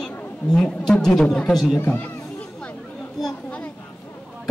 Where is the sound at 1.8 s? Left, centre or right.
Left.